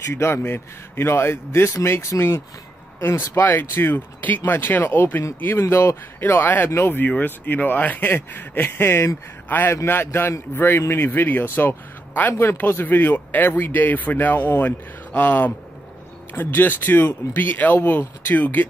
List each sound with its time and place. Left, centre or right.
0.0 s speech: left
5.6 s speech: left
7.0 s speech: left
15.1 s speech: left